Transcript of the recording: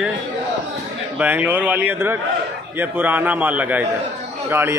बैंगलोर वाली अदरक, ये पुराना माल लगा इधर गाड़ी।